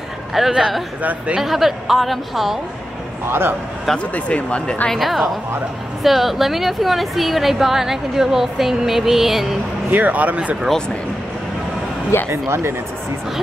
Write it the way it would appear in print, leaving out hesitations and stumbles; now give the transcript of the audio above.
I don't know. Is that a thing? And how about autumn haul? Autumn. That's what they say in London. I know. Autumn. So let me know if you want to see what I bought, and I can do a little thing maybe in... Here, autumn is a girl's name. Yes. In London, it's a season.